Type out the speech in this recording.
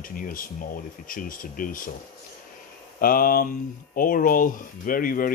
Continuous mode if you choose to do so. Overall, very, very